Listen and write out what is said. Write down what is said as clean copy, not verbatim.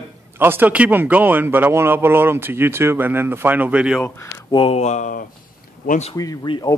I'll still keep them going, but I won't upload them to YouTube, and then the final video will, once we reopen.